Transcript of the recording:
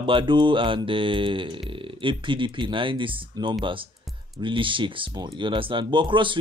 Agbado and APDP, now in these numbers really shake small. You understand? But Cross